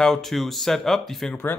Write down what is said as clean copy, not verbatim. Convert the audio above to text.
How to set up the fingerprint.